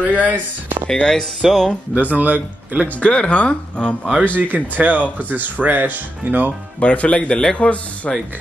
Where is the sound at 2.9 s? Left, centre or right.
Left.